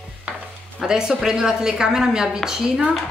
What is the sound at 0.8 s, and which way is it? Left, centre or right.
A woman's voice, centre.